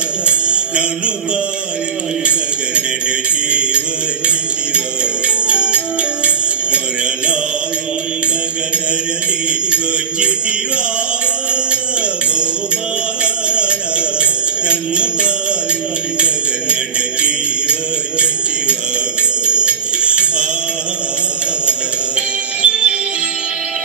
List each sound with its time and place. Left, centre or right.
0.3 s music: right
5.5 s jingle bell: right
13.2 s music: right
19.4 s music: right
22.6 s music: right